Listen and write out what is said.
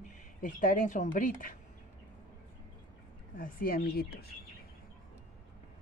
estar en sombrita. Así, amiguitos.